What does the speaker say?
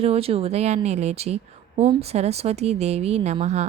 రోజు ఉదయాన్నే లేచి ఓం సరస్వతీదేవి నమః.